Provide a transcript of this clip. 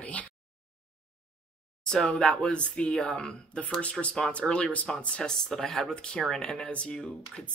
So that was the first response, early response tests that I had with Kieran, and as you could